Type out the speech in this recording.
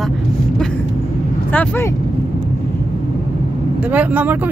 صافي دابا ما عمركم.